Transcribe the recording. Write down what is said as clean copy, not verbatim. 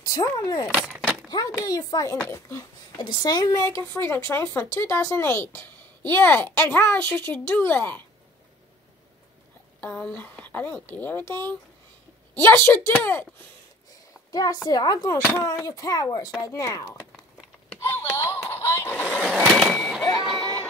Thomas, how dare you fight at the same American Freedom Train from 2008? Yeah, and how should you do that? I didn't do everything. Yes, you did! That's it. I'm gonna turn on your powers right now. Hello, I'm...